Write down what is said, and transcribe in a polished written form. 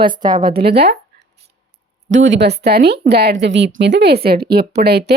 బస్తా బదులుగా దూది బస్తాని గాడిద వీపు మీద వేశాడు. ఎప్పుడైతే